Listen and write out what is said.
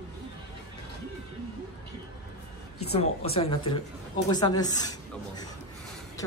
いつもお世話になってる大越さんです。どうも。今日